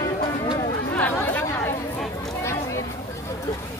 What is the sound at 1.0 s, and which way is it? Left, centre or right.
Chatter, left.